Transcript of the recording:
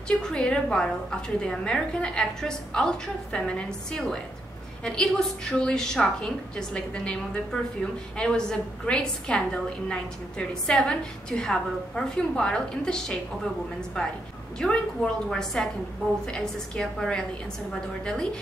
To create a bottle after the American actress' ultra-feminine silhouette. And it was truly shocking, just like the name of the perfume, and it was a great scandal in 1937 to have a perfume bottle in the shape of a woman's body. During World War II, both Elsa Schiaparelli and Salvador Dali